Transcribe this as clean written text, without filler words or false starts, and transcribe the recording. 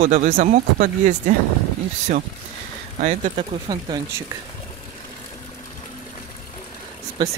Кодовый замок в подъезде, и все. А это такой фонтанчик. Спасибо.